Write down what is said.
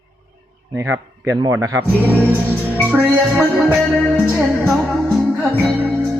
นี่ครับ เปลี่ยนโหมดนะครับ เปรียบมันเป็นเช่นนกขมิ้น